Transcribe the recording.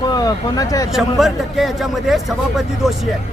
कोणाच्या 100% याच्यामध्ये सभापती दोषी आहे.